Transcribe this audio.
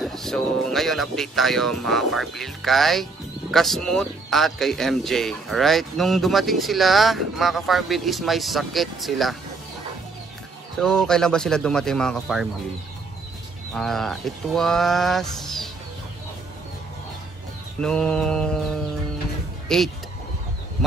So ngayon update tayo mga FarmVille kay Kasmut at kay MJ. Alright, nung dumating sila mga ka-Farmville is may sakit sila. So kailan ba sila dumating mga ka-Farmville? It was nung 8.